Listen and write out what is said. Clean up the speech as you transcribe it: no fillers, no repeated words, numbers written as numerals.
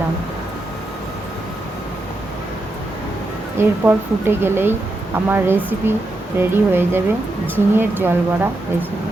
এরপর ফুটে গেলেই আমার রেসিপি রেডি হয়ে যাবে, ঝিঙের জল বড়া রেসিপি।